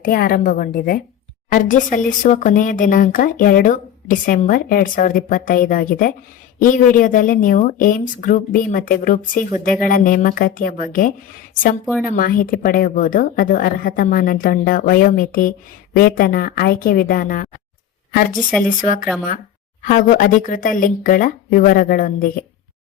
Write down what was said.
ಆರಂಭಗೊಂಡಿದೆ. ಅರ್ಜಿ ಸಲ್ಲಿಸುವ ಕೊನೆಯ ದಿನಾಂಕ 2 ಡಿಸೆಂಬರ್ 2025 ಆಗಿದೆ. ಈ ವಿಡಿಯೋದಲ್ಲಿ ನೀವು AIIMS group B ಮತ್ತು ಗ್ರೂಪ್ ಸಿ ಹುದ್ದೆಗಳ ನೇಮಕಾತಿಯ ಬಗ್ಗೆ ಸಂಪೂರ್ಣ ಮಾಹಿತಿ ಪಡೆಯಬಹುದು. ಅದು ಅರ್ಹತಾ ಮಾನದಂಡ, ವಯೋಮಿತಿ, ವೇತನ, ಆಯ್ಕೆ ವಿಧಾನ, ಅರ್ಜಿ ಸಲ್ಲಿಸುವ ಕ್ರಮ ಹಾಗೂ ಅಧಿಕೃತ ಲಿಂಕ್ಗಳ ವಿವರಗಳೊಂದಿಗೆ.